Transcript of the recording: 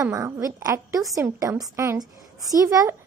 With active symptoms and severe.